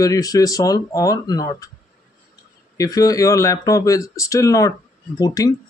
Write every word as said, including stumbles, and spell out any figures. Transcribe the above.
Your issue is solved or not. If your, your laptop is still not booting,